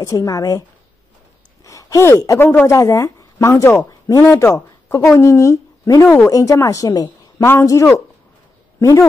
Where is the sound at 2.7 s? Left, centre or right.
Left.